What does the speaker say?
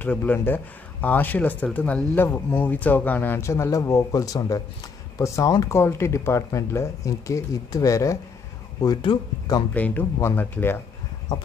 ട്രിബിളുണ്ട്. ആവശ്യമുള്ള സ്ഥലത്ത് നല്ല മൂവീസൊക്കെ കാണുകയാണെന്ന് വെച്ചാൽ നല്ല വോക്കൽസും ഉണ്ട്. അപ്പോൾ സൗണ്ട് ക്വാളിറ്റി ഡിപ്പാർട്ട്മെൻറ്റിൽ എനിക്ക് ഇതുവരെ ഒരു കംപ്ലൈൻറ്റും വന്നിട്ടില്ല. അപ്പോൾ.